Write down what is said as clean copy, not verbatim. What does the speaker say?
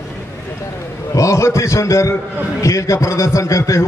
बहुत ही सुंदर खेल का प्रदर्शन करते हुए।